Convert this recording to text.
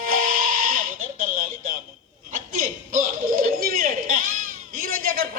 ದಲ್ಲಾಲಿ ದಾಮು. ಅತ್ತಿ. ಓ. ಸನ್ನಿ ವೀರಡೆ. ಈರೊಂಜ.